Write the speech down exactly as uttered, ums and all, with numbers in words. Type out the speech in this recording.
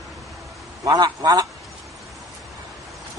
完了完了。